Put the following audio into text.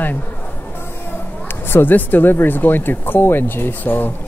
So this delivery is going to Koenji, so